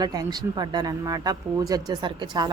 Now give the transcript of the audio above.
Tension పడ్డాను అనమాట. పూజ వచ్చేసరికి చాలా.